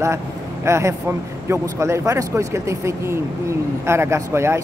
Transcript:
A reforma de alguns colégios, várias coisas que ele tem feito em Aragarças, Goiás.